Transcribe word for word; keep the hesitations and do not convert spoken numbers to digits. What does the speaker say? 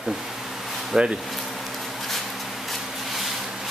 Ready.